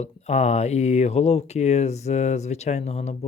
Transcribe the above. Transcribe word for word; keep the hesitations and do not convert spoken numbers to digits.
А, і головки з звичайного набору.